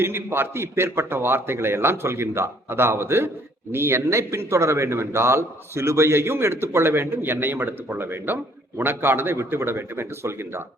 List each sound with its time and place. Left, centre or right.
0.0 s a man's voice: right